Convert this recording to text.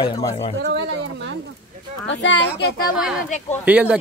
Vaya, vaya, vaya. Quiero ver a Armando. O sea, es que está bueno el recorrido. Y el de